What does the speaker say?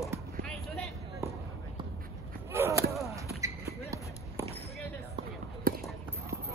はい、すいません。